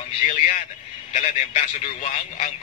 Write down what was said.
Jilian. Dala ni Ambassador Wang ang